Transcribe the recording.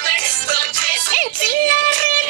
ఏ పిల్ల.